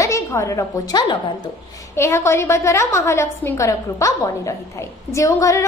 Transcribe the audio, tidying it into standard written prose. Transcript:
ଘରର ପୋଛା ଲଗାନ୍ତୁ। ଏହା କରିବା ଦ୍ୱାରା ମହାଲକ୍ଷ୍ମୀଙ୍କର କୃପା ବନି ରହିଥାଏ। ଯେଉଁ ଘରର